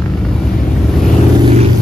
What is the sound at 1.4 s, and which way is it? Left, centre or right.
Vehicle, centre.